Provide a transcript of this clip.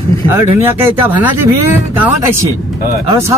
আৰু ধুনীয়াকে এতিয়া ভাঙা টিভিৰ গাঁৱত আহিছে। আৰু।